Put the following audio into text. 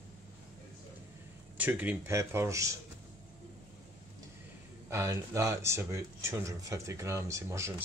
2 green peppers, and that's about 250 grams of mushroom.